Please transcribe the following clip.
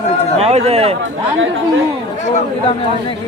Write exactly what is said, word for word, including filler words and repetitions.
হ্যাঁ, ওই যে।